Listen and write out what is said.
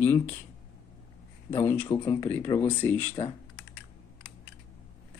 Link da onde que eu comprei pra vocês, tá?